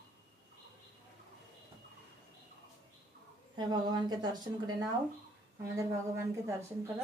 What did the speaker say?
হ্যাঁ, ভগবানকে দর্শন করে নাও, আমাদের ভগবানকে দর্শন করো।